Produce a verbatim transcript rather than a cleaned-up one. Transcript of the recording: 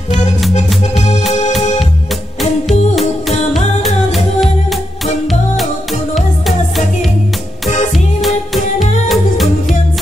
En tu cama nadie duerme cuando tú no estás aquí. Si me tienes desconfianza.